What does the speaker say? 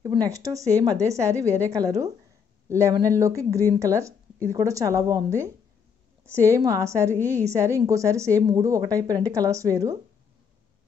ఇప్పుడు next same అదే శారీ వేరే కలరు, లెమన్ ఎల్లోకి గ్రీన్ కలర్, ఇది కూడా చాలా బాగుంది. సేమ్ ఆ శారీ ఈ శారీ ఇంకో శారీ సేమ్ మూడు ఒకటైపోయాయండి, కలర్స్ వేరు.